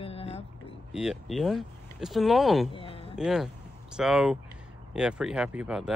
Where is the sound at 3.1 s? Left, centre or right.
Centre.